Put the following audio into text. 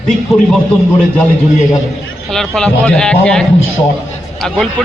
দিক পরিবর্তন করে জালে জড়িয়ে গেল। খেলার ফলাফল 1-1। শট। আর গোল।